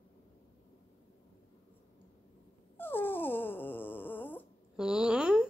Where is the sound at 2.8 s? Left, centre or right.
Centre.